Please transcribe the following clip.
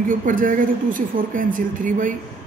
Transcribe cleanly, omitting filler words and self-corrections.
के ऊपर जाएगा तो 2 से 4 कैंसिल, 3 बाई।